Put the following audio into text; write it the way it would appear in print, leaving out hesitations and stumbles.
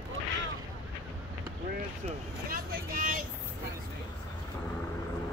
3-2. Got this, guys.